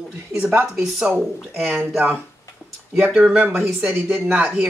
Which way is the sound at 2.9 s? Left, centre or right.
Right.